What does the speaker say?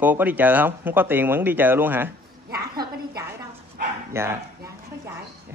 Cô có đi chợ không? Không có tiền vẫn đi chợ luôn hả? Dạ, đâu có đi chợ đâu. Dạ. Dạ, không có chợ.